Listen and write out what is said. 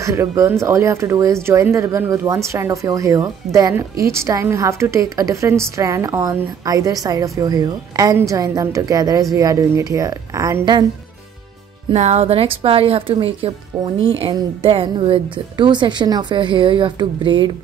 Ribbons, all you have to do is join the ribbon with one strand of your hair. Then each time you have to take a different strand on either side of your hair and join them together as we are doing it here. And done. Now the next part, you have to make your pony, and then with two sections of your hair you have to braid.